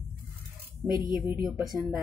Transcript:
मेरी ये वीडियो पसंद आए।